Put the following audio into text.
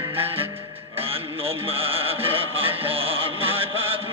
And no matter how far my path.